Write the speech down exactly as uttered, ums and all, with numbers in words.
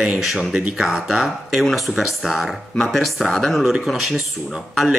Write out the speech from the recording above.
Dedicata è una superstar, ma per strada non lo riconosce nessuno. Alle